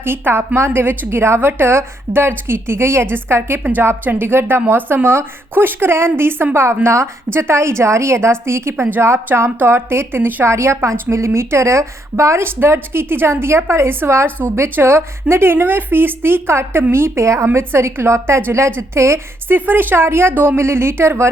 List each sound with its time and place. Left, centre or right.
0.0 s speech: right
3.6 s a woman's voice: right
10.4 s speech: right
11.1 s speech: right
17.2 s speech: right
19.5 s speech: right
20.6 s speech: right